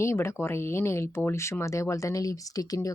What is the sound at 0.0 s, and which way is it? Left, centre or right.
Speech, left.